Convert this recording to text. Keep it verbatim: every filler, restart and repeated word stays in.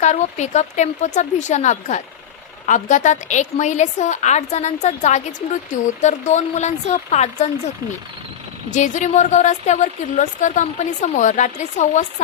Car व pickup टेम्पोचा भीषण अपघात. अपघातात एक महिलेसह आठ जणांचा जागीच मृत्यू, तर दोन मुलांसह पाच जण जखमी. जेजुरी मोरगाव रस्त्यावर किर्लोस्कर कंपनीसमोर रात्री सव्वा.